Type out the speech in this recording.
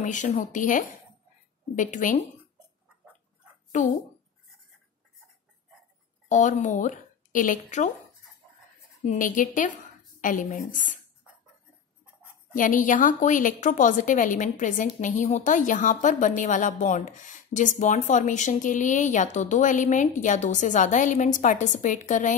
Formation होती है between two or more electronegative elements, यानी यहां कोई electropositive element present नहीं होता। यहां पर बनने वाला बॉन्ड, जिस बॉन्ड फॉर्मेशन के लिए या तो दो एलिमेंट या दो से ज्यादा एलिमेंट्स पार्टिसिपेट कर रहे।